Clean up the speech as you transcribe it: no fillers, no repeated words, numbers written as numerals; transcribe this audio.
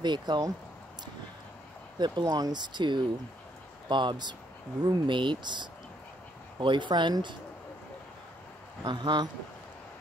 Vehicle that belongs to Bob's roommate's boyfriend. Uh-huh.